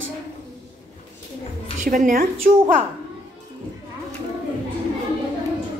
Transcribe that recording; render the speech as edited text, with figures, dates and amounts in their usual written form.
शिवन्या, चूहा।